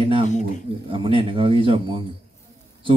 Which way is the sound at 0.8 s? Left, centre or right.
Right.